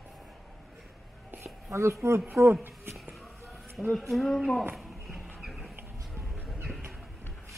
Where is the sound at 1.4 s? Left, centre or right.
Right.